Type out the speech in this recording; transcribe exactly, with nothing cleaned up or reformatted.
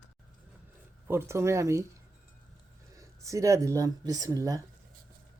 প্রথমে আমি চিরা দিলাম, বিসমিল্লাহ।